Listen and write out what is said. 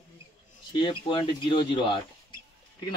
6.008, ठीक है ना।